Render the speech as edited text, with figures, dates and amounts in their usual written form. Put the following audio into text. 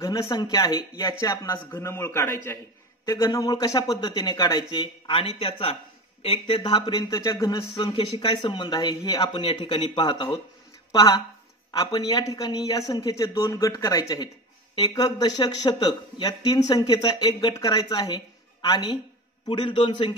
घनसंख्या आहे याचे आपणास घनमूळ काढायचे आहे. ते घनमूळ कशा पद्धतीने काढायचे आणि त्याचा 1 ते 10 पर्यंतच्या घनसंख्येशी काय संबंध आहे हे आपण या ठिकाणी पाहत आहोत. पहा, आपण या ठिकाणी या संख्येचे दोन गट करायचे आहेत. एकक, दशक, शतक या तीन संख्येचा एक गट करायचा आहे आणि पुढील दोन संख्ये.